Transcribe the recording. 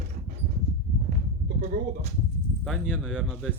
То ПВО, да? Та ні, наверное, десь.